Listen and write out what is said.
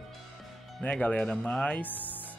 Né, galera? Mas...